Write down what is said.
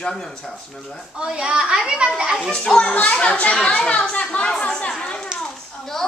Young's house. Remember that? Oh yeah, I remember that. Oh, at my house, at my house, at my house, at my house. No.